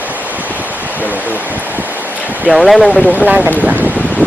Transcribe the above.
เดี๋ยวเราลงไปดูข้างล่างกันดีกว่า